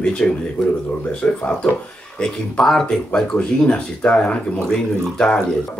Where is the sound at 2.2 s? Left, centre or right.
Centre.